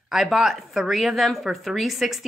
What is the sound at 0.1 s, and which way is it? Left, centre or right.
Speech, centre.